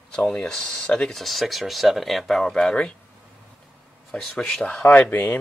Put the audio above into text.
It's only I think it's a 6 or a 7 amp hour battery. If I switch to high beam